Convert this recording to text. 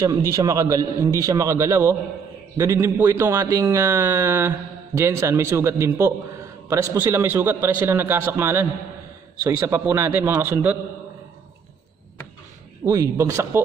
Hindi siya makagalaw, oh. Ganun din po itong ating Gensan, may sugat din po. Pares po sila may sugat, pares sila nagkasakmalan. So isa pa po natin mga kasundot. Uy, bagsak po.